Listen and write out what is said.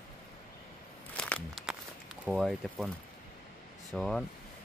Khuai te pawn sawn.